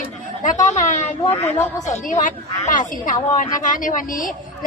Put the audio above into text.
แล้วก็มาร่วมบุญร่วมกุศลที่วัดป่าศรีถาวรนะคะ ในวันนี้